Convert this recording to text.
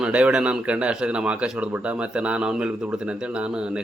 ಡೈವಡನ್ ಅನ್ಕೊಂಡೆ. ಅಷ್ಟೊತ್ತಿಗೆ ನಮ್ಮ ಆಕಾಶ ಹೊಡೆದ್ಬಿಟ್ಟ. ಮತ್ತೆ ನಾನು ಅವನ ಮೇಲೆ ಬಿದ್ದು ಬಿಡ್ತೀನಿ ಅಂತೇಳಿ ನಾನು.